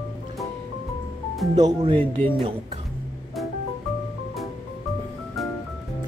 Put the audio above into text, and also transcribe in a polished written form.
Добрый денек.